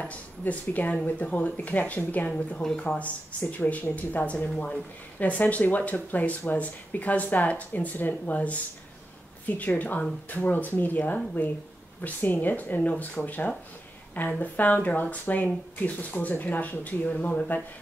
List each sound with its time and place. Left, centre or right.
0.0 s speech: left